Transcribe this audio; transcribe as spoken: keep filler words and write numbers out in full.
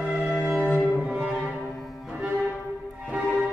(no speech)